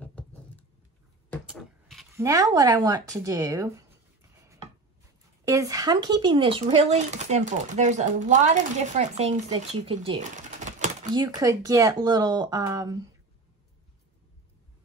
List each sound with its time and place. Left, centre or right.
0.0 s a sound: centre
2.2 s speech: centre
5.4 s speech: centre; by 11.1 s right
11.1 s speech: centre